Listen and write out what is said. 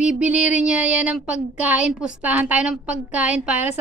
Bibili rin niya yan ng pagkain. Pustahan tayo ng pagkain para sa